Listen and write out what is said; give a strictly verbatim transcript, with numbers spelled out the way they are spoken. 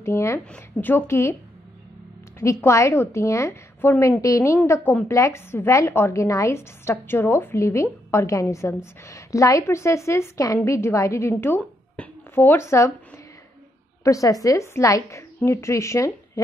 होती हैं जो कि required होती हैं for maintaining the complex well organized structure of living organisms. Life processes can be divided into four sub processes like nutrition.